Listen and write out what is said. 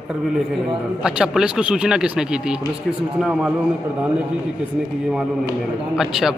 भी लेके गए उधर। अच्छा, पुलिस को सूचना किसने की थी? पुलिस की सूचना मालूम नहीं, प्रधान ने की कि किसने की ये मालूम नहीं है। अच्छा।